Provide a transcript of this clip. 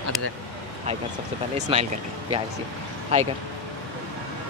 हाय कर, सबसे पहले स्माइल करके प्यारी सी हाय कर।